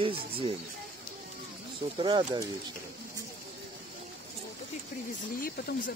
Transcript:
Весь день. С утра до вечера. Вот, их привезли, потом.